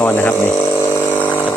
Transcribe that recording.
อนนะครับนี่